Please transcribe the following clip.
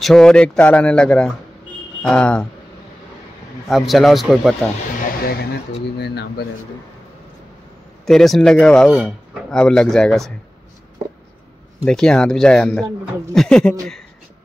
छोड़, एक ताला नहीं लग रहा। हाँ, अब चला उसको पता। लग जाएगा ना तो भी मैं नाम बदल दूँ। तेरे से नहीं लगेगा भाऊ, अब लग जाएगा से। देखिए हाथ भी जाए अंदर।